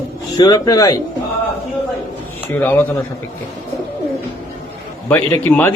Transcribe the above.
Sure আপনি ভাই? Sure, আলোচনা সাপেক্ষে। ভাই, এটা কি মাদি?